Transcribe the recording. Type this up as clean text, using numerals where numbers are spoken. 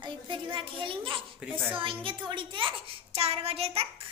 अभी free fire खेलेंगे, फिर सोएंगे थोड़ी देर 4 बजे तक।